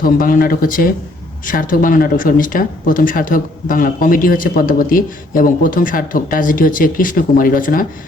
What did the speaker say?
বাংলা নাটক হচ্ছে সার্থক বাংলা নাটক শর্মিষ্ঠা, প্রথম সার্থক বাংলা কমেডি হচ্ছে পদ্মাবতী এবং প্রথম সার্থক ট্র্যাজেডি হচ্ছে কৃষ্ণকুমারী রচনা।